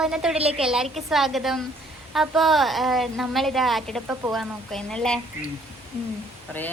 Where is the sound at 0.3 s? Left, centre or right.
Centre.